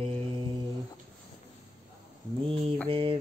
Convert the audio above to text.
Mi.